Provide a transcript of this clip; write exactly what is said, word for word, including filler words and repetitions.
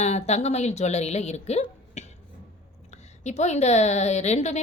தங்கமயில் ஜுவல்லரியில் இருக்குது. இப்போ இந்த ரெண்டுமே.